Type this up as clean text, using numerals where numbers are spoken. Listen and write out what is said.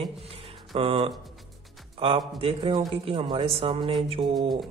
आप देख रहे होंगे कि हमारे सामने जो